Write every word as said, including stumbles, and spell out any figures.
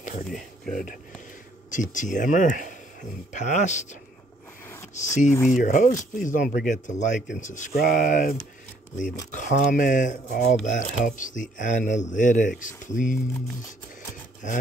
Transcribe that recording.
Pretty good T T M-er in the past. C B, your host. Please don't forget to like and subscribe. Leave a comment. All that helps the analytics, please.